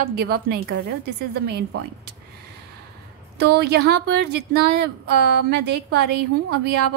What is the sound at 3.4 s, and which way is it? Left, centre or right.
A woman's voice, right.